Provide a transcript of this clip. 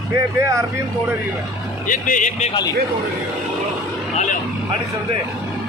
બે બે RPM તોડે રહ્યું है। એક બે, એક બે ખાલી. બે તોડે રહ્યું. હા, લ્યો. આડી ચલ દે.